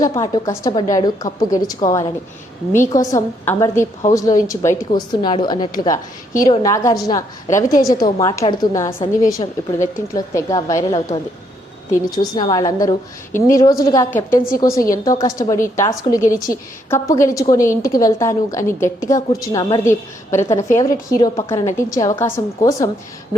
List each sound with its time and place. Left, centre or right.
0.0 s a woman's voice: centre
9.0 s a woman's voice: left